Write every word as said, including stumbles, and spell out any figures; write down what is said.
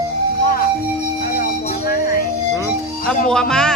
พ่อเอาดอกบัวมาให้ เอาบัวมา